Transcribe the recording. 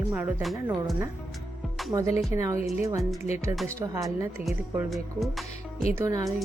ಮಾಡೋದನ್ನು ನೋಡೋಣ. ಮೊದಲಿಗೆ ನಾವು ಇಲ್ಲಿ 1 ಲೀಟರ್ದಷ್ಟು ಹಾಲನ್ನ ತೆಗೆದುಕೊಳ್ಬೇಕು. ಇದು ನಾನು.